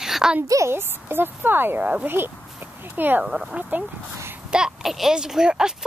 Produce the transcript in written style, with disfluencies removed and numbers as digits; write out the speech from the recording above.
This is a fire over here. You know, little thing. That is where a